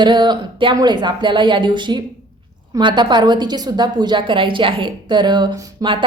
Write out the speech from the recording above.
तर त्यामुळेच आपल्याला या दिवशी माता पार्वतीची सुद्धा पूजा करायची आहे. तर माता